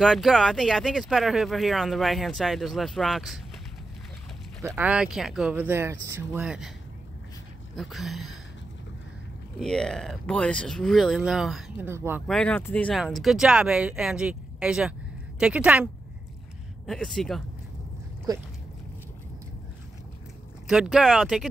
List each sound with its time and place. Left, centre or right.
0.0 s speech: centre
4.6 s speech: centre
7.7 s speech: centre
9.6 s speech: centre
12.3 s speech: centre
20.6 s speech: centre